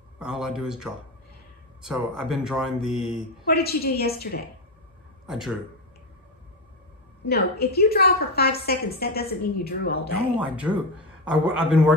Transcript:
All I do is draw. So I've been drawing the... What did you do yesterday? I drew. No, if you draw for 5 seconds, that doesn't mean you drew all day. No, I drew. I've been working.